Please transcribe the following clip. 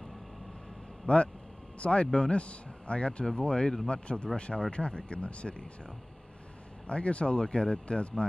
But, side bonus, I got to avoid much of the rush hour traffic in the city, so I guess I'll look at it as my